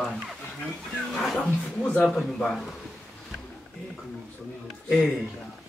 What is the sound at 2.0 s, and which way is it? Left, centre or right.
Speech, centre.